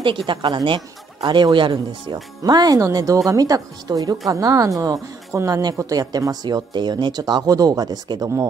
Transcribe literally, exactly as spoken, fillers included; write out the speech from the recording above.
てきたからね、あれをやるんですよ。前のね、動画見た人いるかな？あの、こんなね、ことやってますよっていうね、ちょっとアホ動画ですけども。